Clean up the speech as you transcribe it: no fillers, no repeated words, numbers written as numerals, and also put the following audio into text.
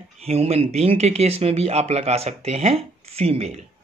Human being के case में भी आप लगा सकते हैं फीमेल।